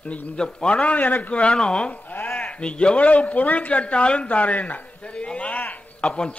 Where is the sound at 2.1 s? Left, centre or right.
Left.